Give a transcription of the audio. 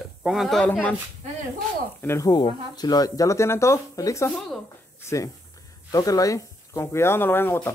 Pongan todas las manos. En el jugo. En el jugo. Ajá. ¿Ya lo tienen todo, Elixa? ¿El jugo? Sí. Tóquenlo ahí. Con cuidado, no lo vayan a botar.